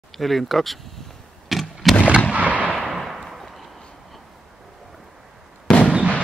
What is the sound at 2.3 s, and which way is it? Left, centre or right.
Fireworks, right.